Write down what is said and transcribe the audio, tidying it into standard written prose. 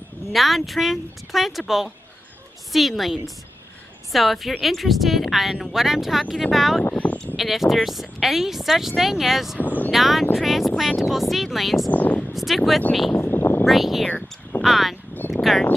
Non-transplantable seedlings. So if you're interested in what I'm talking about, and if there's any such thing as non-transplantable seedlings, stick with me right here on Garden.